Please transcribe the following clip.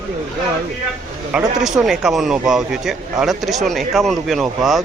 3851નો ભાવ થયો છે. 3851 રૂપિયાનો ભાવ.